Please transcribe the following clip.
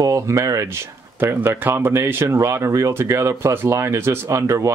Marriage. The combination rod and reel together plus line is just under 1